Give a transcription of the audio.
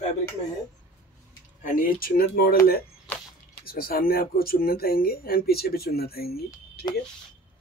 Fabric में है and ये चुन्नत मॉडल है। इसमें सामने आपको चुन्नत आएंगे एंड पीछे भी चुन्नत आएंगी, ठीक है।